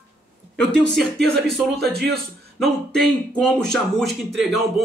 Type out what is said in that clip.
Eu tenho certeza absoluta disso. Não tem como o Chamusca entregar um bom